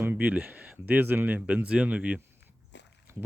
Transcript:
Автомобілі дизельні, бензинові.